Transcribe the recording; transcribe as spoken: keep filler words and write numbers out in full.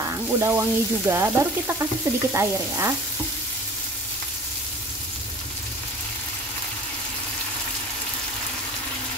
Udah wangi juga, baru kita kasih sedikit air ya.